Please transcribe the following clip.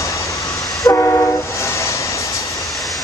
(no speech)